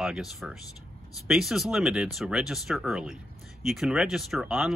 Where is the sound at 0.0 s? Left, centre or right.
Centre.